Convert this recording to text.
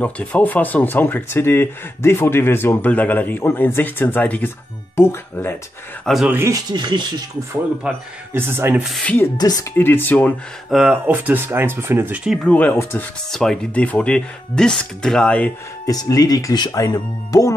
Noch TV-Fassung, Soundtrack-CD, DVD-Version, Bildergalerie und ein 16-seitiges Booklet. Also richtig, richtig gut vollgepackt. Es ist eine 4-Disc-Edition. Auf Disc 1 befindet sich die Blu-ray, auf Disc 2 die DVD. Disc 3 ist lediglich eine Bonus.